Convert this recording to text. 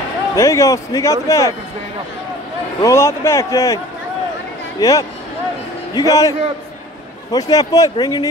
There you go. Sneak out the back. Seconds, Daniel. Roll out the back, Jay. Yep. You got it. Hips. Push that foot. Bring your knee.